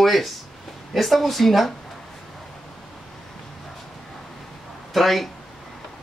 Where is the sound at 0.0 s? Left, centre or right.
Centre.